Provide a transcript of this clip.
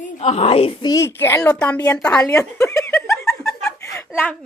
Ay, sí, que lo también está saliendo. La